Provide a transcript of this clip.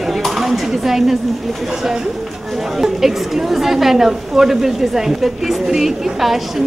మంచి డిజైనర్స్ని పిలిపించారు. Exclusive and affordable design. ప్రతి స్త్రీకి ఫ్యాషన్.